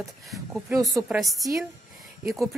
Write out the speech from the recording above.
Куплю супрастин и куплю.